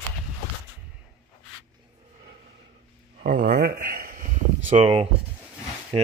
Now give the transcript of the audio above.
All right, so.